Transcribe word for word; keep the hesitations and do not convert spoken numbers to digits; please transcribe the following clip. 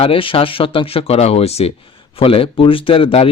সাড়ে সাত শতাংশ করা হয়েছে। ফলে পুরুষদের দাড়ি।